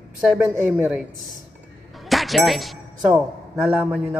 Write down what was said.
Seven Emirates. Yan. Gotcha, bitch! So, nalaman nyo na.